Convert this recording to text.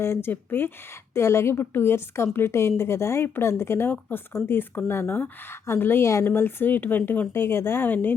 అని చెప్పి ఎలాగే ఇప్పుడు 2 ఇయర్స్ కంప్లీట్ అయింది కదా, ఇప్పుడు అందుకనే ఒక పుస్తకం తీసుకున్నాను. అందులో యానిమల్స్ ఇటువంటివి ఉంటాయి కదా, అవన్నీ.